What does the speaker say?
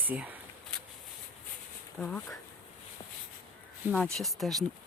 Так. Начос теж.